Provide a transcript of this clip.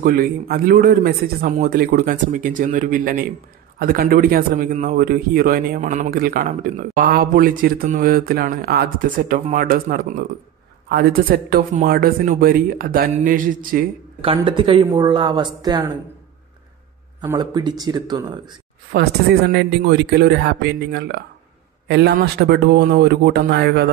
കൊല്ലുകയും അതിലൂടെ ഒരു മെസ്സേജ് സമൂഹത്തിലേക്ക് കൊടുക്കാൻ ശ്രമിക്കുകയും ചെയ്യുന്ന ഒരു വില്ലനെയും അത് കണ്ടുപിടിക്കാൻ ശ്രമിക്കുന്ന ഒരു ഹീറോയിനെയുമാണ് നമുക്കിതിൽ കാണാൻ പറ്റുന്നത്. വാ പൊളിച്ചിരുത്തുന്ന വിധത്തിലാണ് ആദ്യത്തെ set of murders നടക്കുന്നത്. ആദ്യത്തെ സെറ്റ് ഓഫ് മർഡേഴ്സിനുപരി അത് അന്വേഷിച്ച് കണ്ടെത്തി കഴിയുമ്പോഴുള്ള അവസ്ഥയാണ് നമ്മളെ പിടിച്ചിരുത്തുന്നത്. ഫസ്റ്റ് സീസണിന്റെ എൻഡിങ് ഒരിക്കലും ഒരു ഹാപ്പി എൻഡിങ് അല്ല. എല്ലാം നഷ്ടപ്പെട്ടു പോകുന്ന ഒരു കൂട്ടം നായകഥ.